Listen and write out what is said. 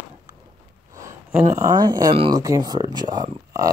And I am looking for a job.